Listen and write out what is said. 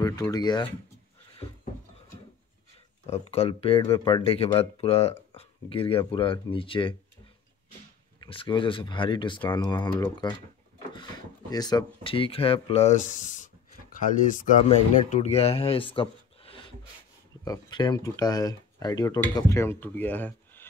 भी टूट गया। अब कल पेड़ में पड़ने के बाद पूरा गिर गया पूरा नीचे, इसकी वजह से भारी नुकसान हुआ हम लोग का। ये सब ठीक है, प्लस खाली इसका मैग्नेट टूट गया है, इसका फ्रेम टूटा है, आडियोटोन का फ्रेम टूट गया है।